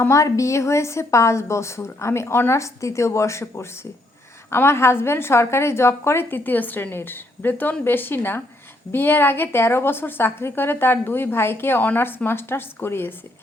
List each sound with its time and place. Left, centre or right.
0.1 s a woman's voice: left